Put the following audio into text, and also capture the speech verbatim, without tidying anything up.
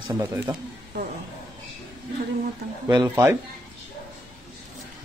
Saan ba ito? Ito? Oo. Nakalimutan ko. Well, five?